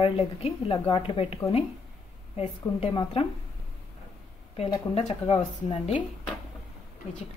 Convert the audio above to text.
Boiled ఎగ్కి ఇలా ఘాట్లు పెట్టుకొని వేసుకుంటే మాత్రం పేలకుండా చక్కగా వస్తుందండి. ఈ చిట్కా.